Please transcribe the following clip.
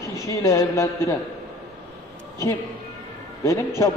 Kişiyle evlendiren kim? Benim çabam.